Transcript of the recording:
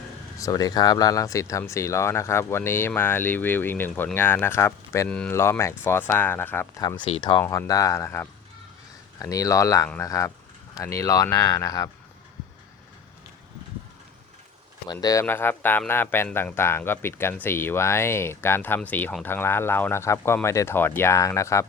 สวัสดีครับร้านรังสิตทำสีล้อนะครับ วันนี้มารีวิวอีกหนึ่งผลงานนะครับ เป็นล้อแม็กฟอร์ซ่านะครับทำสีทอง Honda นะครับ อันนี้ล้อหลังนะครับ อันนี้ล้อหน้านะครับ เหมือนเดิมนะครับ ตามหน้าแปลนต่างๆ ก็ปิดกันสีไว้ การทำสีของทางร้านเรานะครับ ก็ไม่ได้ถอดยางนะครับ